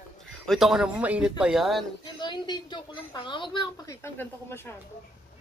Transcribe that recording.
Uy, ito naman, mainit pa yan. Hindi, joke lang, tanga. Huwag mo na akong pakita. Ang ganda ko masyado.